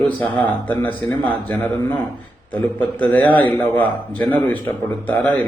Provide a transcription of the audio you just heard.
ಸಹ ತನ್ನ ಸಿನಿಮಾ ಜನರನ್ನು ತಲುಪುತ್ತದೆಯಾ ಇಲ್ಲವಾ, ಜನರು ಇಷ್ಟಪಡುತ್ತಾರಾ.